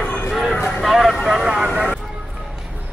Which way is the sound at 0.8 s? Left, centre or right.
Centre.